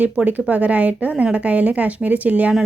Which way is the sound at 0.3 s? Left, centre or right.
Right.